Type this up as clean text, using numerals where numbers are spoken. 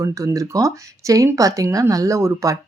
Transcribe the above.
கொண்டு வந்திருக்கோம். செயின் பார்த்தீங்கன்னா நல்ல ஒரு பட்டு.